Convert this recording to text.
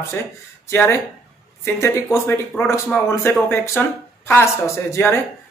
આપશે, જ્યારે synthetic cosmetic પ્રોડક્ટ્સમાં onset of action fast હશે, જ્યારે